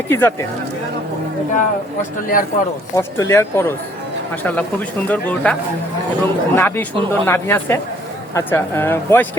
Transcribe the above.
কি জাতের? এটা অস্ট্রেলিয়ার করস। অস্ট্রেলিয়ার করস। মাশাআল্লাহ, খুবই সুন্দর গরুটা এবং নাভি সুন্দর নাভি আছে। আচ্ছা, বয়স?